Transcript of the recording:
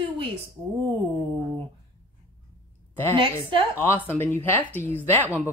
2 weeks. Ooh. That Next up. Awesome. And you have to use that one